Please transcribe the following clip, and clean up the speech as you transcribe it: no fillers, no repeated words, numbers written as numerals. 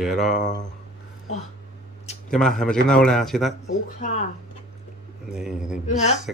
嘢咯。哇！點啊？係咪整得好靚啊？切得？好差。你唔識。